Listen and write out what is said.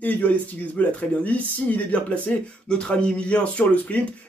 Et Johannes Thingnes Bø l'a très bien dit, s'il est bien placé, notre ami Emilien sur le sprint,